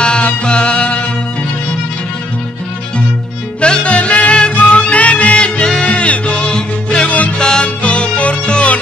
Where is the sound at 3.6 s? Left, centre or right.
Left.